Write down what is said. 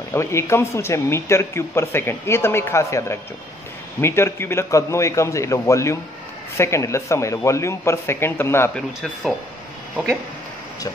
હવે એકમ શું છે? મીટર ક્યુબ પર સેકન્ડ. એ તમે ખાસ યાદ રાખજો. મીટર ક્યુબ એટલે કદનો એકમ છે, એટલે વોલ્યુમ, સેકન્ડ એટલે સમય, એટલે વોલ્યુમ પર સેકન્ડ તમને આપેલું છે 100. ઓકે, ચલો.